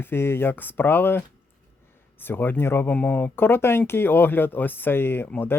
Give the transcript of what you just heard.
Як справи? Сьогодні робимо коротенький огляд ось цієї моделі.